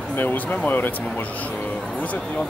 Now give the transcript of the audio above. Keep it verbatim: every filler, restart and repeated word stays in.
Ne uzmemo, evo recimo možeš uzeti i onda